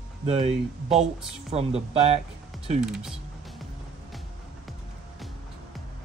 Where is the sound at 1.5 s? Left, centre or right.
Centre.